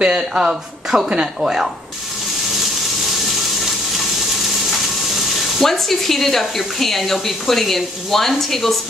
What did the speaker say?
Bit of coconut oil. Once you've heated up your pan, you'll be putting in 1 tablespoon.